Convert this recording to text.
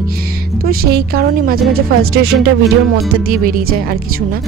তো সেই কারণে মাঝে মাঝে ফ্রাস্ট্রেশনটা ভিডিওর মধ্যে দিয়ে বেরিয়ে যায়, আর কিছু না।